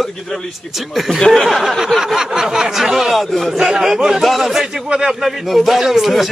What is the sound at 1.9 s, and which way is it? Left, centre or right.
Speech, centre.